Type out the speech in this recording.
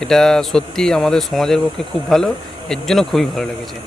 এটা সত্যি আমাদের সমাজের পক্ষে খুব ভালো, এর জন্য খুবই ভালো লেগেছে।